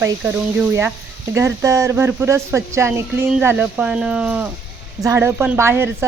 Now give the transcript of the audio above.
करून घेऊया. घर तर भरपूरच स्वच्छ आणि क्लीन झालं, पण झाडं पण बाहेरचं.